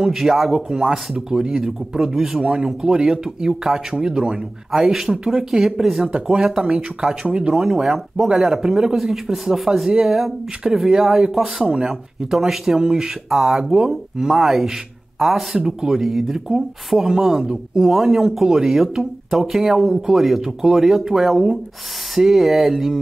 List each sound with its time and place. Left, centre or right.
0.0 s speech: centre